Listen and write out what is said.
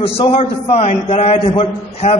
Was so hard to find that I had to have